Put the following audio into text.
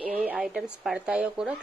ఏ items పడతాయో కూడా.